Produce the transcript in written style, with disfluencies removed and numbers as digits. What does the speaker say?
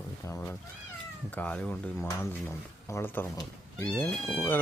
അവളെ കാല് കൊണ്ട് മാന്തുന്നുണ്ട്, അവളെ തുറന്നുണ്ട്. ഇവൻ.